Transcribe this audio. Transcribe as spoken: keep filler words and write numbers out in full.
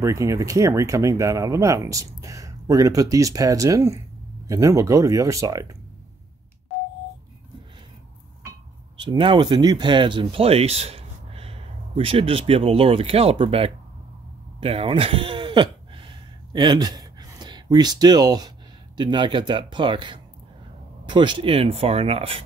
Braking of the Camry coming down out of the mountains. We're gonna put these pads in, and then we'll go to the other side. So now with the new pads in place, we should just be able to lower the caliper back down. And we still did not get that puck pushed in far enough.